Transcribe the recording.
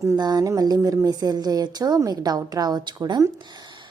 అని మళ్ళీ మీరు మెసేజ్ చేయొచ్చు, మీకు డౌట్ రావచ్చు కూడా.